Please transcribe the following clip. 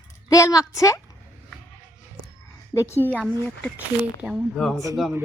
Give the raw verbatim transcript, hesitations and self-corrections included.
তেল মাখছে। দেখি আমি একটা খেয়ে কেমন হয়েছে। আমি।